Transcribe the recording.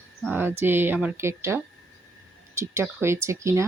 যে আমার কেকটা ঠিকঠাক হয়েছে কিনা।